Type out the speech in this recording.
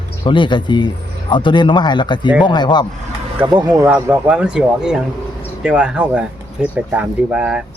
ตัวเลขก็สิเอาตัวเด่นออกมาให้แล้วก็สิบ่งให้พร้อม ก็บ่ฮู้ว่าดอกว่ามันสิออกอีหยังแต่ว่าเฮาก็เฮ็ดไปตามที่ว่า